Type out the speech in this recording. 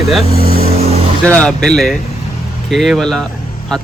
ಇದೆ. ಇದರ ಬೆಲೆ ಕೇವಲ.